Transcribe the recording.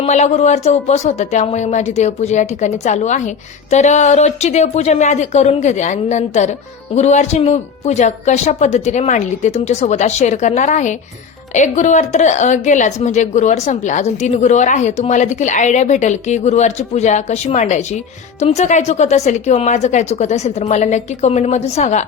मला गुरुवारचा उपवास होता, त्यामुळे माझी देवपूजा या ठिकाणी चालू आहे. तर रोजची देवपूजा मी आधी करून घेते आणि नंतर गुरुवारची मी पूजा कशा पद्धतीने मांडली ते तुमच्यासोबत आज शेअर करणार आहे. एक गुरुवार तर गेलाच, म्हणजे एक गुरुवार संपला, अजून 3 गुरुवार आहे. तुम्हाला देखील आयडिया भेटेल की गुरुवारची पूजा कशी मांडायची. तुमचं काय चुकत असेल किंवा माझं काय चुकत असेल तर मला नक्की कमेंटमधून सांगा.